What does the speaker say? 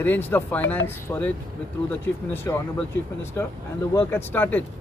Arranged the finance for it through the Chief Minister, Honorable Chief Minister, and the work had started.